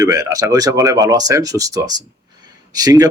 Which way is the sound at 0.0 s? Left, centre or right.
Centre.